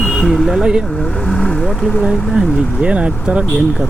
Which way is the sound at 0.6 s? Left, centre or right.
Centre.